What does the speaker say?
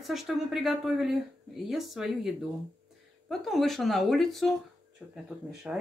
Что ему приготовили, и ест свою еду. Потом вышел на улицу. Что-то мне тут мешает.